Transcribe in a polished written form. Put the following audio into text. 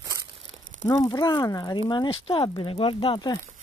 Non frana, rimane stabile, guardate.